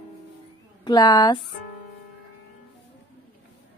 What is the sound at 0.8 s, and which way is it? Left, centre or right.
Speech, centre.